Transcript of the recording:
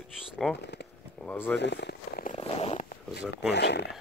Число. Лазарев. Закончили.